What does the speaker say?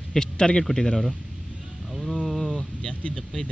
ಎಷ್ಟು ಟಾರ್ಗೆಟ್ ಕೊಟ್ಟಿದ್ದಾರೆ ಅವರು? ಅವರು ಜಾಸ್ತಿ ದಪ್ಪ.